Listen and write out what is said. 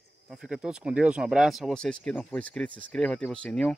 Então fica todos com Deus, um abraço a vocês que não foram inscritos, se inscrevam, ative o sininho.